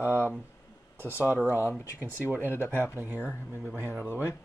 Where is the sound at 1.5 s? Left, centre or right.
Left.